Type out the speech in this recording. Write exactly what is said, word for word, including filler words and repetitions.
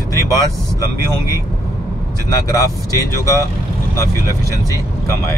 जितनी बार्स लंबी होंगी, जितना ग्राफ चेंज होगा, उतना फ्यूल एफिशिएंसी कम आएगा।